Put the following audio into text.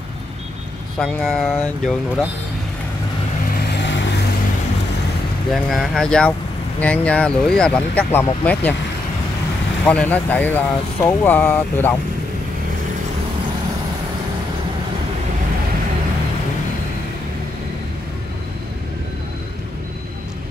Sân giường rồi đó. Dàn hai dao ngang lưỡi rãnh cắt là 1 mét nha. Con này nó chạy là số tự động.